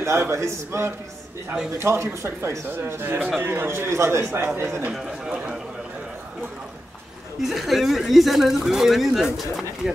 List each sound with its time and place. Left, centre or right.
0.0 s speech: right
4.9 s a man's voice: centre
7.4 s speech: centre